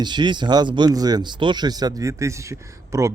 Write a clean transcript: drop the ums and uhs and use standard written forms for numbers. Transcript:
6, газ, бензин, 162 тисячі пробіг.